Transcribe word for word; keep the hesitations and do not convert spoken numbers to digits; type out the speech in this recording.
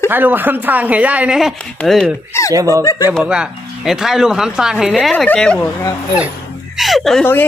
ถ่ายรูปหำช้างให้ยายแน่เออแกบอกแกบอกว่าไอ้ถ่ายรูปหำช้างให้แน่แกบอกครับเออ ตรงนี้